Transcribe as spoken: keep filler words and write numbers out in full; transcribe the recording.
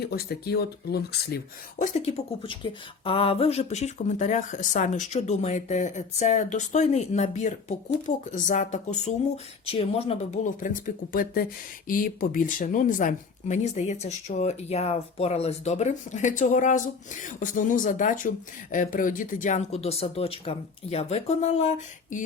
Ось такий от лонгслів. Ось такі покупочки. А ви вже пишіть в коментарях самі, що думаєте, це достойний набір покупок за таку суму, чи можна би було, в принципі, купити і побільше. Ну, не знаю, мені здається, що я впоралась добре цього разу. Основну задачу е, приодіти Діанку до садочка я виконала. І